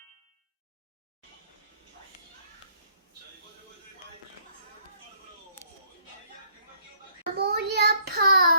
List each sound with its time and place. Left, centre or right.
7.3 s child singing: right